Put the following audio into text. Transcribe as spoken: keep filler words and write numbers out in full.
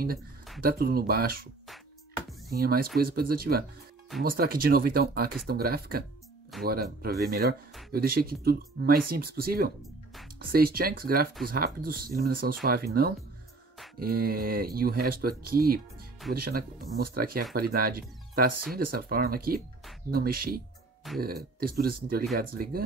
Ainda. Não tá tudo no baixo. Tinha mais coisa para desativar. Vou mostrar aqui de novo então a questão gráfica. Agora para ver melhor. Eu deixei aqui tudo mais simples possível. Seis chunks, gráficos rápidos, iluminação suave não. É, e o resto aqui, vou deixar na, mostrar aqui a qualidade tá assim, dessa forma aqui. Não mexi. É, texturas interligadas elegantes.